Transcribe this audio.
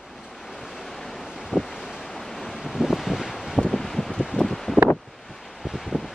(no speech)